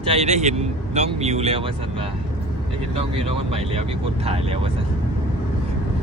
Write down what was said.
ใจได้เห็นน้องมิวแล้วว่าสันมาได้เห็นน้องมิวน้องวันใหม่แล้วมีคนถ่ายแล้วว่าสัน